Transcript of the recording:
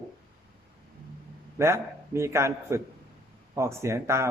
และมีการฝึกออกเสียงตา